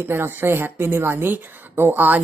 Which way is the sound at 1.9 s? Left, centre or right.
Right.